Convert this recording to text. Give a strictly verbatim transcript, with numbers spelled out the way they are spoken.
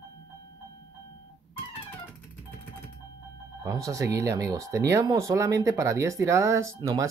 Vamos a seguirle, amigos. Teníamos solamente para diez tiradas, nomás.